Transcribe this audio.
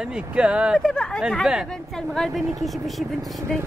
ميكا. دابا دابا انت المغاربة ملي كيشوفوا شي بنت وشي دري.